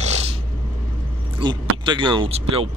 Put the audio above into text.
От потегляне, от спрял.